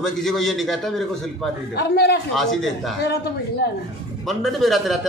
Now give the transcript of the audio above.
मैं किसी को ये नहीं कहता मेरे को शिल्पा दे दो। और मेरा आसी देता है। तेरा तो भाई लेना। मन नहीं मेरा तेरा।